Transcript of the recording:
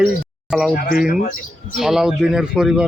আলাউদ্দিনের পরিবার।